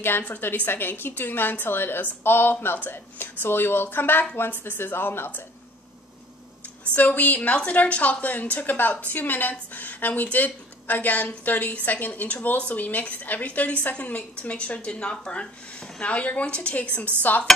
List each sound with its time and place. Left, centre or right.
0.6 s speech: left
7.0 s a woman's voice: left